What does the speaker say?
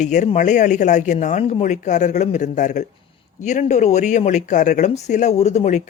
மலையாளிகளாகிய 4 மொழிக்காரர்களும் இருந்தார்கள். இரண்டொரு ஒரிய மொழிக்காரர்களும் சில உருது மொழி.